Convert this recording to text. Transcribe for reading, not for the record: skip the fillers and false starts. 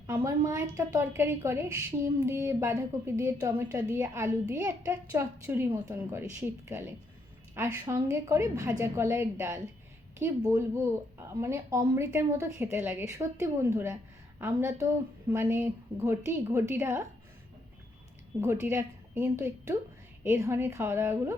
আমার মা একটা তরকারি করে শিম দিয়ে, বাঁধাকপি দিয়ে, টমেটো দিয়ে, আলু দিয়ে একটা চচ্চড়ি মতন করে শীতকালে, আর সঙ্গে করে ভাজা কলাইয়ের ডাল। কি বলবো, মানে অমৃতের মতো খেতে লাগে সত্যি বন্ধুরা। আমরা তো মানে ঘটিরা কিন্তু একটু এই ধরনের খাওয়া দাওয়াগুলো।